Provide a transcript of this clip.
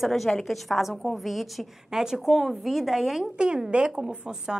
Angélica te faz um convite, né, te convida aí a entender como funciona.